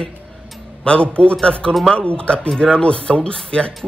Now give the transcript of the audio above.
Mas o povo tá ficando maluco, tá perdendo a noção do certo e